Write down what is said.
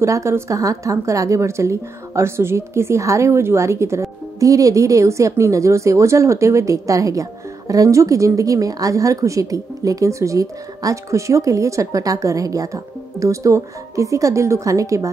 मुस्कुराकर उसका हाथ थाम कर आगे बढ़ चली और सुजीत किसी हारे हुए जुआरी की तरह धीरे धीरे उसे अपनी नजरों से ओझल होते हुए देखता रह गया। रंजू की जिंदगी में आज हर खुशी थी, लेकिन सुजीत आज खुशियों के लिए छटपटा कर रह गया था। दोस्तों, किसी का दिल दुखाने के बाद।